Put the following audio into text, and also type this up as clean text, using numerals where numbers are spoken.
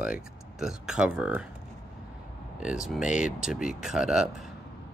Like the cover is made to be cut up.